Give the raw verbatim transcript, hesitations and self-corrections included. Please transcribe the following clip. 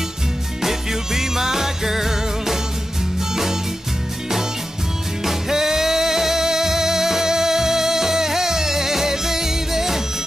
If you'll be my girl. Hey, hey, baby.